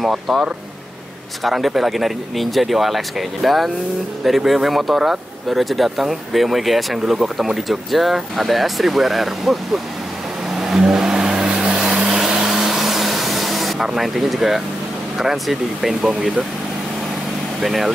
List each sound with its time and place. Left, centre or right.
0.3 s speech: centre
10.5 s vehicle: centre
15.1 s speech: centre
17.6 s speech: centre